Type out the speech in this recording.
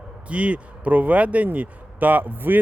Які проведені та